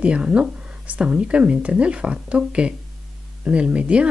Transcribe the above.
Mediano sta unicamente nel fatto che nel mediano.